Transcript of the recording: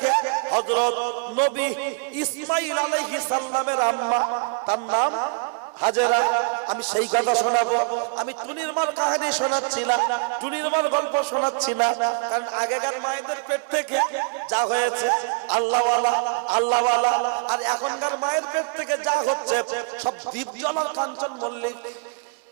হযরত নবী ইসমাইল আলাইহিস সালামের আম্মা, তার নাম হাজেরা। আমি সেই কথা শোনাবো। আমি টুনির মার কাহিনী শোনাচ্ছি না, টুনির মার গল্প শোনাচ্ছি না, কারণ আগেকার মায়েদের পেট থেকে যা হয়েছে আল্লাহওয়ালা আল্লাহওয়ালা, আর এখনকার মায়ের পেট থেকে যা হচ্ছে সব দীপজলার কাঞ্চন মল্লিক।